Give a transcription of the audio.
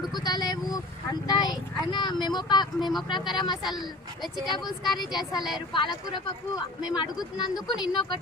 ఉడుకుతలేవు అంతా. అయినా మెమో ప్రకారం అసలు వెజిటేబుల్స్ కర్రీ చేస్తలేరు. పాలకూర పప్పు మేము అడుగుతున్నందుకు నిన్న ఒకటి.